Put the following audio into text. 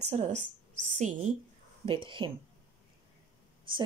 Answer is C. With him.